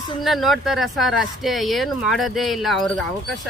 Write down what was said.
ಸುಮ್ಮನೆ ನೋಡ್ತಾರೆ ಸರ್ ಅಷ್ಟೇ, ಏನು ಮಾಡೋದೇ ಇಲ್ಲ. ಅವ್ರಿಗೆ ಅವಕಾಶ.